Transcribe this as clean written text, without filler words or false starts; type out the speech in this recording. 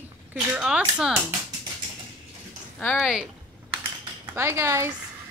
Because you're awesome. All right. Bye, guys.